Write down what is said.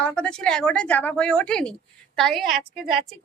কথা ছিল 11টা, যাওয়া হয়ে ওঠেনি, তাই আজকে যাচ্ছি।